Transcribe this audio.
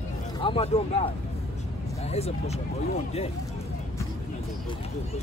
How am I doing bad? That is a push-up, bro. You on deck.